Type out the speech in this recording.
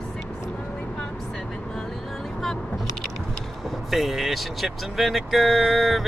6 lollipop, 7 lolly lollipop. Fish and chips and vinegar.